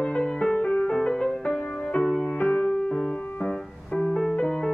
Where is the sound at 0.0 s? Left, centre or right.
Centre.